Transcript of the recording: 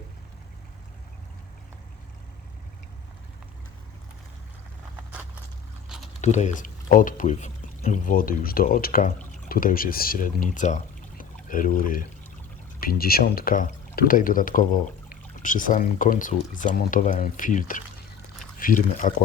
Tutaj jest odpływ wody już do oczka. Tutaj już jest średnica rury 50. Tutaj dodatkowo przy samym końcu zamontowałem filtr firmy Aqua.